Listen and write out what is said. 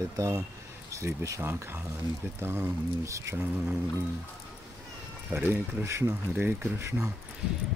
Shri Vishakhanvitamscha. Hare Krishna, Hare Krishna.